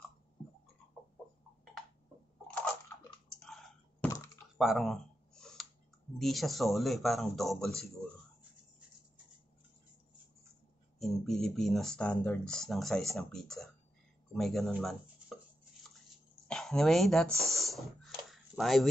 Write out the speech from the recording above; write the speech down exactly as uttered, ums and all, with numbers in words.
Parang hindi siya solo eh, parang double siguro. In Filipino standards ng size ng pizza. Kung may ganun man. Anyway, that's my